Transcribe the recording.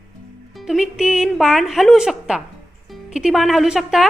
तुम्ही तीन बाण हलवू शकता. किती बाण हलवू शकता?